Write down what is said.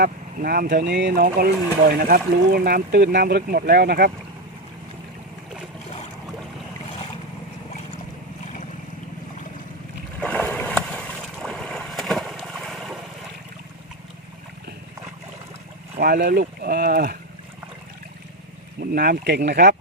น้ำแถวนี้น้องก็เล่นบ่อยนะครับ รู้น้ำตื้นน้ำลึกหมดแล้วนะครับ วายเลยลูก มุดน้ำเก่งนะครับ